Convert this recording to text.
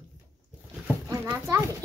And that's Abby.